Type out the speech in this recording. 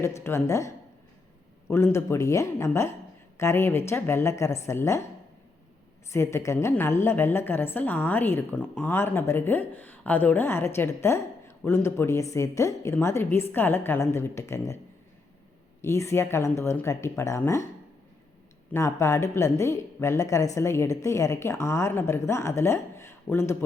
எடுத்துகிட்டு வந்த உளுந்து பொடியை நம்ம கரைய வச்ச வெள்ளைக்கரைசலில் சேர்த்துக்கங்க. நல்ல வெள்ளைக்கரைசல் ஆறி இருக்கணும். ஆறின பிறகு அதோடு அரைச்செடுத்த உளுந்து பொடியை சேர்த்து இது மாதிரி விஸ்கால கலந்து விட்டுக்கங்க. ஈஸியாக கலந்து வரும், கட்டிப்படாமல். நான் இப்போ அடுப்புலேருந்து வெள்ளைக்கரைசலை எடுத்து இறக்கி ஆறின பிறகு தான் அதில் உளுந்து.